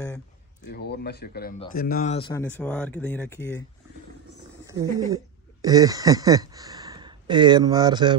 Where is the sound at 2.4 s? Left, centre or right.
Centre.